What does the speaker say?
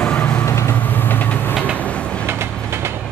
(no speech)